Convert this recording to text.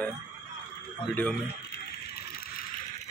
Video में।